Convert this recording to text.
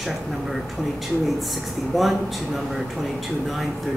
Check number 22861 to number 229.